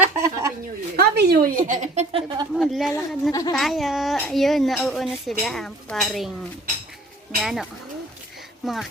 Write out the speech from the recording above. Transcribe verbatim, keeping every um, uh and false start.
Happy New Year. Happy New Year! Maglalakad na tayo. Ayun, nauuna sila ang paring ngano. Mga.